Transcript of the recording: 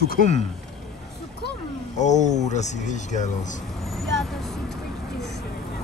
Sukum. Sukum. Oh, das sieht richtig geil aus. Ja, das sieht richtig schön.